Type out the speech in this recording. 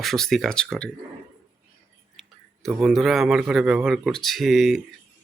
অস্বস্তি কাজ করে। তো বন্ধুরা, আমার ঘরে ব্যবহার করছি।